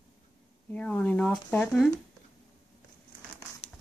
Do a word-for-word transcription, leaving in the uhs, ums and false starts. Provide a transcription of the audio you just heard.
Your on and off button.